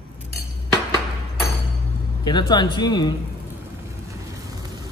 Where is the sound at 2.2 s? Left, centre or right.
Centre.